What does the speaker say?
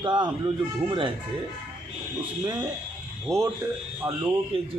का हम लोग जो घूम रहे थे उसमें वोट और लोगों के जो।